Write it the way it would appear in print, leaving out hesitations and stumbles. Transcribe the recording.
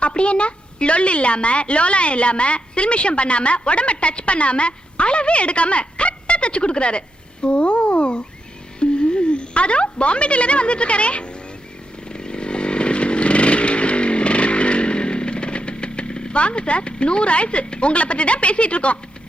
அப்படி என்ன? லொல் இல்லாம, லோலா இல்லாம, சில்மிஷம் பண்ணாம, உடம்ப டச் பண்ணாம, அளவே எடுக்காம கரெக்டா தச்சு கொடுக்கறாரு. ஓ. அதோ பாம்பே டெய்லரே வந்துட்டு இருக்காரே. வாங்க சார், 100 ஆயுசு. உங்களை பத்தி தான் பேசிட்டு இருக்கோம்.